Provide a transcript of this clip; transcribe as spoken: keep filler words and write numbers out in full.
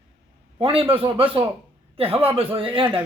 પોણી બસો, બસો કે હવા બસો એ એન્ડ આવી.